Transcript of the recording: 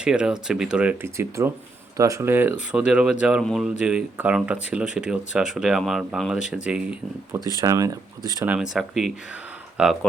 এটা হচ্ছে ভিতরের একটি চিত্র। তো আসলে সৌদি আরবে যাওয়ার মূল যে কারণটা ছিল সেটি হচ্ছে আসলে আমার বাংলাদেশে যেই প্রতিষ্ঠানে আমি চাকরি।